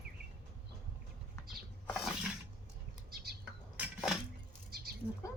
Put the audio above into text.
नको.